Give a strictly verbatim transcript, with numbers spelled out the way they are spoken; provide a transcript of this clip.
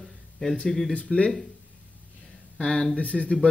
L C D display, and this is the